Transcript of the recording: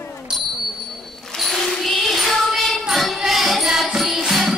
എങ്കിലുമെൻ Pankajakshi.